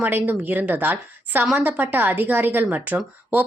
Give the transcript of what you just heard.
அடைந்தும் இருந்ததால் சம்பந்தப்பட்ட அதிகாரிகள் மற்றும்.